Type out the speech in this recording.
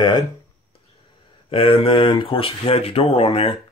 And then, of course, if you had your door on there,